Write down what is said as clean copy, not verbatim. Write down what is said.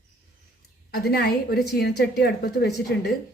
അതിനായി ഒരു ചീനച്ചട്ടി അടുപ്പത്ത് വെച്ചിട്ടുണ്ട്.